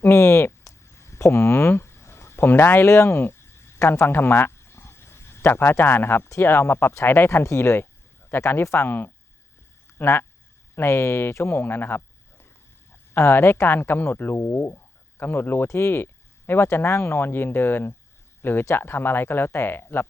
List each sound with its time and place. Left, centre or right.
0.0 s a sound: left
3.8 s speech: left
8.9 s speech: left